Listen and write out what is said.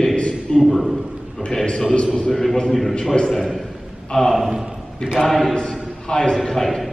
Gates, Uber. Okay, so this was, it wasn't even a choice then. The guy is high as a kite.